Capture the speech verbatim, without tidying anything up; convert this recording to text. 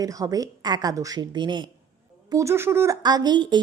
হবে একাদশীর দিনে। পুজো শুরুর আগেই এই।